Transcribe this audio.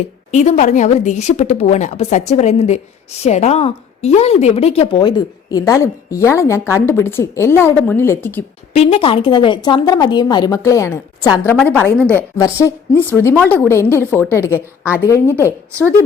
ഇതും പറഞ്ഞ് അവർ ദേഷ്യപ്പെട്ടു പോവാണ്. അപ്പൊ സച്ചി പറയുന്നുണ്ട്, ഷെടാ, ഇയാൾ ഇത് എവിടേക്കാ പോയത്? എന്തായാലും ഇയാളെ ഞാൻ കണ്ടുപിടിച്ച് എല്ലാവരുടെ മുന്നിൽ എത്തിക്കും. പിന്നെ കാണിക്കുന്നത് ചന്ദ്രമതിയും മരുമക്കളെയാണ്. ചന്ദ്രമതി പറയുന്നുണ്ട്, വർഷേ നീ ശ്രുതിമോളുടെ കൂടെ എന്റെ ഒരു ഫോട്ടോ എടുക്കേ, അത് കഴിഞ്ഞിട്ടേ ശ്രുതി